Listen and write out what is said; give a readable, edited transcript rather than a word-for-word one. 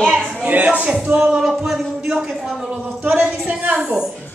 Un Dios que todo lo puede, un Dios que cuando los doctores dicen algo,